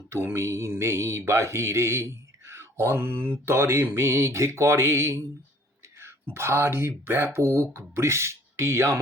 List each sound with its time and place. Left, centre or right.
0.3 s speech: right
2.5 s mantra: right
3.4 s speech: right
6.3 s speech: right